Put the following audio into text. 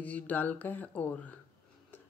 डाल के और।